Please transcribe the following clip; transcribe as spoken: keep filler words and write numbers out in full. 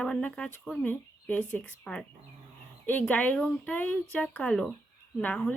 রান্নাবান্না কাজকর্মে বেশ এক্সপার্ট। এই গায়ের রংটাই যা কালো, না হলে।